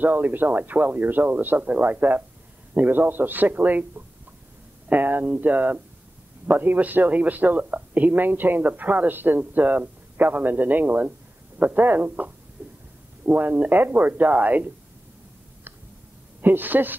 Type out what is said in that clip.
Old. He was only like 12 years old or something like that. And he was also sickly, and but he maintained the Protestant government in England. But then, when Edward died, his sister